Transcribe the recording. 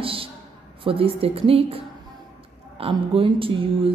For this technique, I'm going to use